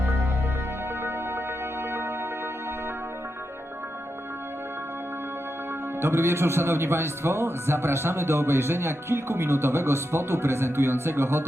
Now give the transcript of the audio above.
Dobry wieczór, szanowni państwo. Zapraszamy do obejrzenia kilkuminutowego spotu prezentującego hotel.